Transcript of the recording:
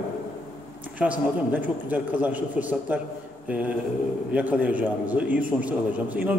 Şahsen Atomy'den çok güzel kazançlı fırsatlar yakalayacağımızı, iyi sonuçlar alacağımızı inanıyorum.